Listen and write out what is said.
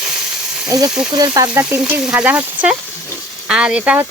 এই যে পুকুরের পাবদা 3 পিস ভাজা হচ্ছে, আর এটা।